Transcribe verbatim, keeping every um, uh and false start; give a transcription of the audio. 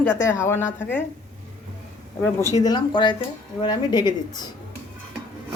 যাতে হাওয়া না থাকে। এবার বসিয়ে দিলাম কড়াইতে। এবার আমি ঢেকে দিচ্ছি।